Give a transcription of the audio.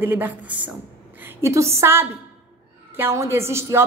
De libertação. E tu sabe que aonde existe obra